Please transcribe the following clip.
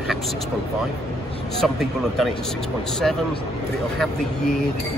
Perhaps 6.5. Some people have done it in 6.7, but it'll have the year that you